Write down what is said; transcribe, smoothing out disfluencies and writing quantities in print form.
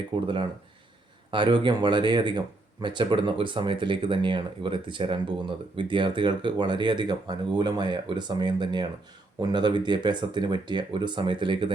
കൂടുതലാണ്. ആരോഗ്യം വളരെയധികം മെച്ചപ്പെടുന്ന ഒരു സമയത്തിലേക്ക് തന്നെയാണ് ഇവർ എത്തിച്ചേരാൻ പോകുന്നത്. വിദ്യാർത്ഥികൾക്ക് വളരെയധികം അനുകൂലമായ ഒരു സമയം തന്നെയാണ്. ഉന്നത വിദ്യാഭ്യാസത്തിന് പറ്റിയ ഒരു സമയത്തിലേക്ക്.